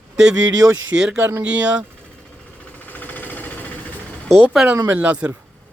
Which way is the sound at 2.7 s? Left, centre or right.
Left.